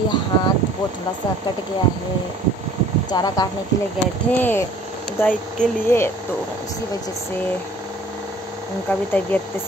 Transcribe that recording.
हाथ वो थोड़ा सा कट गया है, चारा काटने के लिए गए थे गाय के लिए, तो उसी वजह से उनका भी तबीयत।